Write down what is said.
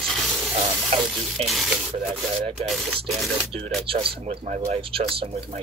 I would do anything for that guy. That guy is a stand-up dude. I trust him with my life, trust him with my